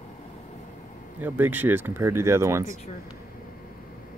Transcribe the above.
Look how big she is compared to the other ones. Picture.